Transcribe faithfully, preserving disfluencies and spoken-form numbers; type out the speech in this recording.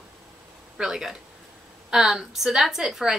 Really good. Um, so that's it for, I